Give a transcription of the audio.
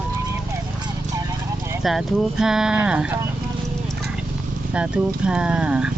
สาธุค่ะ สาธุค่ะ